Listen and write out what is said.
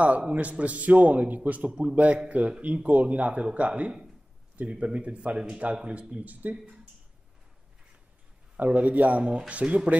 Un'espressione di questo pullback in coordinate locali, che vi permette di fare dei calcoli espliciti. Allora vediamo, se io prendo